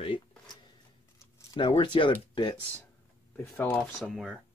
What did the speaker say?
Now, where's the other bits? They fell off somewhere.